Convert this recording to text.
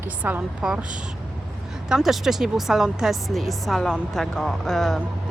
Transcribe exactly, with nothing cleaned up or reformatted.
Jakiś salon Porsche. Tam też wcześniej był salon Tesli i salon tego. E,